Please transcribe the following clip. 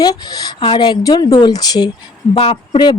আর একজন ডলছে। বাপরে।